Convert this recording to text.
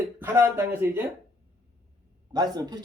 가나안 땅에서 이제 말씀을.